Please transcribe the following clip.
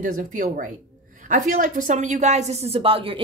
Doesn't feel right. I feel like for some of you guys, this is about your